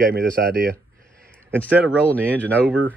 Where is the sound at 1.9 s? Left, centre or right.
Centre.